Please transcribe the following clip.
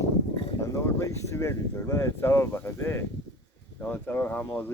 Həm də orada işçi verir, orada Cəlal baxacaq. Yəni Cəlal həm.